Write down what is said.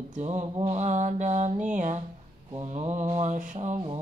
Tubu adaniya kulu washrabu.